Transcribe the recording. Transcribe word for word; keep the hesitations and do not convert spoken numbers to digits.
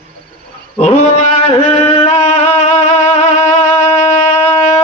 ও আল্লাহ।